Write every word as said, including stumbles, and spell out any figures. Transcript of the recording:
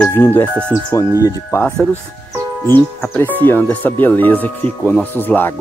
Ouvindo essa sinfonia de pássaros e apreciando essa beleza que ficou nossos lagos.